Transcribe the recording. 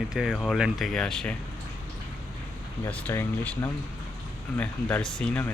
Holland থেকে আসে। গাছটার ইংলিশ নাম দার্সিনা।